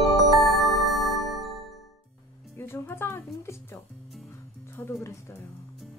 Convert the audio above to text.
요즘 화장하기 힘드시죠? 저도 그랬어요.